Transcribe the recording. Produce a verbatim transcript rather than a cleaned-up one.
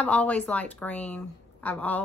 I've always liked green. I've always